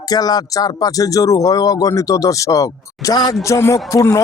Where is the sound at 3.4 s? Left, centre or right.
Left.